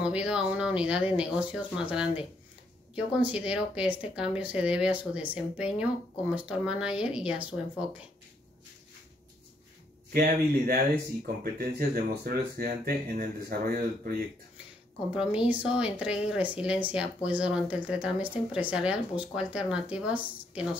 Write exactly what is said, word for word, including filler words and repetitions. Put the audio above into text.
Promovido a una unidad de negocios más grande. Yo considero que este cambio se debe a su desempeño como store manager y a su enfoque. ¿Qué habilidades y competencias demostró el estudiante en el desarrollo del proyecto? Compromiso, entrega y resiliencia, pues durante el trimestre empresarial buscó alternativas que nos